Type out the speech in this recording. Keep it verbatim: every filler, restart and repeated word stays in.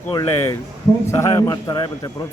ಒಳ್ಳೆ ಸಹಾಯ ಮಾಡ್ತಾರೆ ಮತ್ತು.